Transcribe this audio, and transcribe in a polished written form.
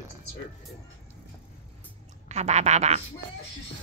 Ah, bah, bah, bah.